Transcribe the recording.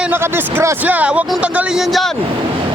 Nakadisgrasya. Huwag mong tanggalin yan dyan.